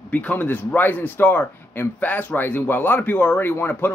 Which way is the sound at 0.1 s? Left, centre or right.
Centre.